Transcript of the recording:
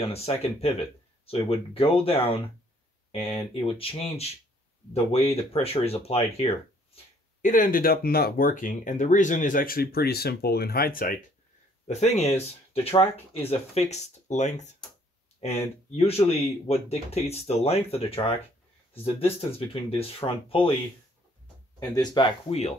On a second pivot. So it would go down and it would change the way the pressure is applied here. It ended up not working, and the reason is actually pretty simple in hindsight. The thing is, the track is a fixed length, and usually what dictates the length of the track is the distance between this front pulley and this back wheel.